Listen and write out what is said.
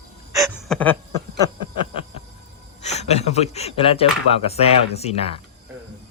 เวลาเจอผู้บ่าวก็แซวจั่งซี้น่ะ เออ